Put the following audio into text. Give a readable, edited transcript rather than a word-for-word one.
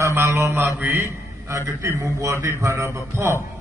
မၤလီၤမၢ်ကွံာ် ကသံၣ်မူၤဘှီးသ့ၣ်တဖၣ်ဒီးပဖီၣ်